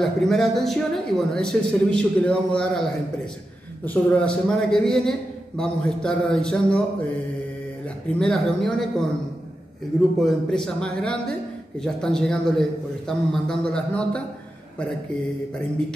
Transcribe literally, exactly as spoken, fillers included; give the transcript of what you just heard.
Las primeras atenciones y bueno, es el servicio que le vamos a dar a las empresas. Nosotros la semana que viene vamos a estar realizando eh, las primeras reuniones con el grupo de empresas más grandes, que ya están llegándole, porque estamos mandando las notas para, que, para invitar.